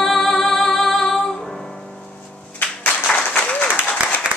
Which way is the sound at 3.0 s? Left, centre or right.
Left.